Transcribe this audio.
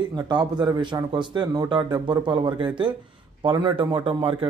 ఇంకా టాప్ ధర విషయానికి వస్తే 170 రూపాయల వరకు అయితే పలమనేరు టమోటా మార్కెట్.